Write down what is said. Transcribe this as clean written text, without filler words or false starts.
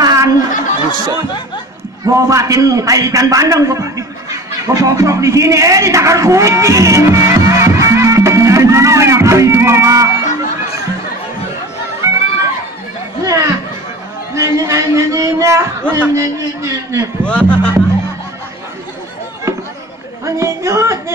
Buset. Gua obatin tai ikan bandeng, gua poprok di sini, dicakar kucing. Dari sono banyak kali itu mama. Nah.